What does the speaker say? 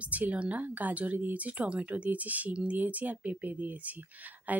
ছিল না, গাজর দিয়েছি, টমেটো দিয়েছি, শিম দিয়েছি আর পেঁপে দিয়েছি। আর।